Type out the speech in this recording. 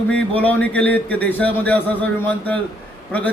तुम्ही बोलावणी केलीत की देशामध्ये असा असा विमानतळ प्रगती.